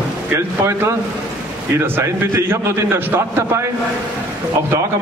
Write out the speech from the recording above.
Geldbeutel. Jeder sein bitte. Ich habe noch den der Stadt dabei. Auch da kann